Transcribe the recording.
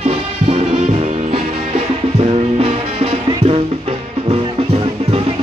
(no speech)